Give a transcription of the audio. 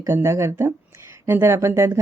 कंदाकरता. नंतर आपण त्यात.